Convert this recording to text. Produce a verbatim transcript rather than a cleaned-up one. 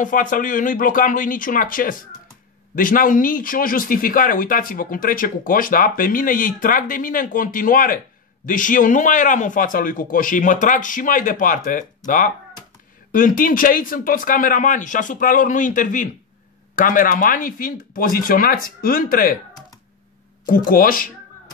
În fața lui, eu nu-i blocam lui niciun acces. Deci n-au nicio justificare. Uitați-vă cum trece cu coș, da? Pe mine ei trag de mine în continuare. Deși eu nu mai eram în fața lui cu coș, ei mă trag și mai departe, da? În timp ce aici sunt toți cameramanii și asupra lor nu intervin. Cameramanii fiind poziționați între cucoș.